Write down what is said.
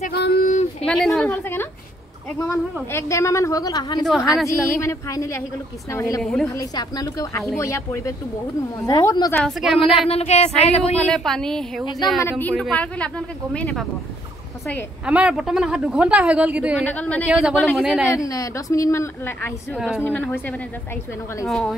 কম কিমান দিন হ'ল? চাগে ন? একমাহমান হৈ গ'ল। এক ডেৰ মাহমান হৈ গ'ল অহা কিন্তু অহা নাছিলো আমি। মানে ফাইনেলি আহি গ'লো। কৃষ্ণা আহিলে বহুত ভাল লাগিছে। আপোনালোকেও আহিব, ইয়াৰ পৰিৱেশটো বহুত মজা। বহুত মজা সঁচাকে। মানে আপোনালোকে চাই যাবহি। চাৰিওফালে পানী, সেউজীয়া। একদম মানে দিনটো পাৰ কৰিলে আপোনালোকে গমেই নাপাব সঁচাকে। আমাৰ বৰ্তমান অহা 2 ঘণ্টা হৈ গ'ল, কিন্তু 2 ঘণ্টা গ'ল, মানে এতিয়াও যাবলৈ মনে নাই। 10 মিনিটমান আহিছো, 10 মিনিটমান হৈছে, মানে জাষ্ট আহিছো এনেকুৱা লাগিছে।